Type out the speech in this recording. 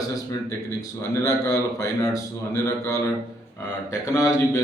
Assessment techniques, అన్ని రకాల fine arts, అన్ని రకాల టెక్నాలజీ.